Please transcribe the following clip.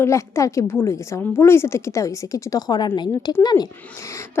লেখতে আর কি ভুল হয়ে গেছে। ভুল হয়েছে তো কিতা হয়েছে, কিছু তো করার নাই, ঠিক না নি? তো।